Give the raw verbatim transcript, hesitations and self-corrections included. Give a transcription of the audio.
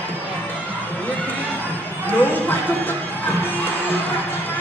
លូវាយជុំទឹក។